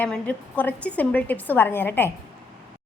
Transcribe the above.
വേണ്ടി കുറച്ച് simple tips പറഞ്ഞു തരട്ടെ.